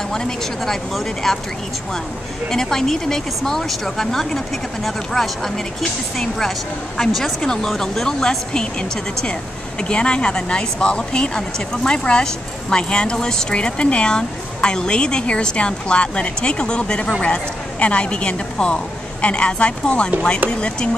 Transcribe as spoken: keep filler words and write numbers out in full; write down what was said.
I want to make sure that I've loaded after each one. And if I need to make a smaller stroke, I'm not gonna pick up another brush. I'm gonna keep the same brush. I'm just gonna load a little less paint into the tip. Again, I have a nice ball of paint on the tip of my brush. My handle is straight up and down. I lay the hairs down flat, let it take a little bit of a rest, and I begin to pull. And as I pull, I'm lightly lifting with